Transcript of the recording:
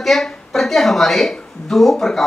प्रत्यय हमारे दो प्रकार।